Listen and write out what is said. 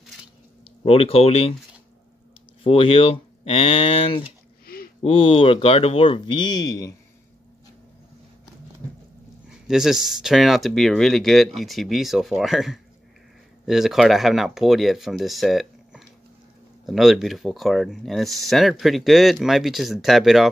Rolycoly, Full Heal, and ooh, a Gardevoir V. This is turning out to be a really good ETB so far. This is a card I have not pulled yet from this set. Another beautiful card. And it's centered pretty good. Might be just a tad bit off.